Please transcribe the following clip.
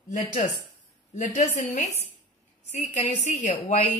Letters. Letters in means, see, can you see here? Y,